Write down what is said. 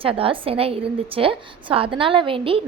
அதாவது சினை இருந்துச்சு. ஸோ அதனால் வேண்டி.